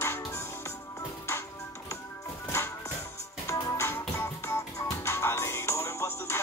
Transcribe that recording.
I laid all them busters.